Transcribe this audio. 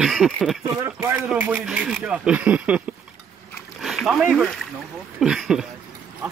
Tô dando corda no molinete aqui, ó. Calma aí, Igor. Não vou.